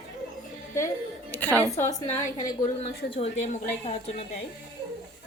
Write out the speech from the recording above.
এখানে সস না, এখানে গরুর মাংস ঝোল দিয়ে মোগলাই খাওয়ার জন্য দেয়।